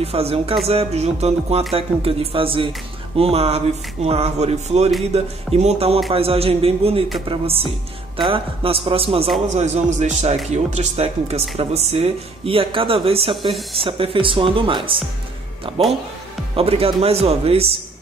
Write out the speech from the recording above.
De fazer um casebre, juntando com a técnica de fazer uma árvore florida e montar uma paisagem bem bonita para você, tá? Nas próximas aulas nós vamos deixar aqui outras técnicas para você e a cada vez se aperfeiçoando mais, tá bom? Obrigado mais uma vez.